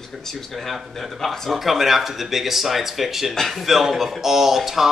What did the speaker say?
See what's going to happen there at the box office. We're coming after the biggest science fiction film of all time.